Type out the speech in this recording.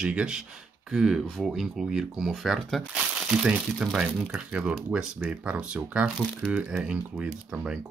GB que vou incluir como oferta. E tem aqui também um carregador USB para o seu carro, que é incluído também.